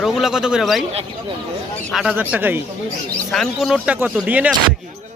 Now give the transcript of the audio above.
ওগুলো কত করে ভাই? 8,000 টাকাই। সানকোনোরটা কত? ডিএনএ আছে কি?